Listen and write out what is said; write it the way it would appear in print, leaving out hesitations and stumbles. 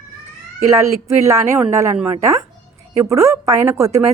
ఇలా లిక్విడ్ లానే ఉండాలన్నమాట. ఇప్పుడు పైన కొత్తిమీర.